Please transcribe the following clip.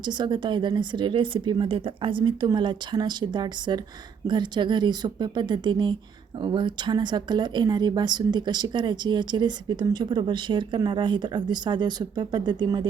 स्वागत आहे धनश्री रेसिपीमध्ये. तर आज मी तुम्हाला छान अशी दाटसर घरच्या घरी सोप्या पद्धतीने व छान असा कलर येणारी बासुंदी कशी करायची याची रेसिपी तुमच्याबरोबर शेअर करणार आहे. तर अगदी साध्या सोप्या पद्धतीमध्ये.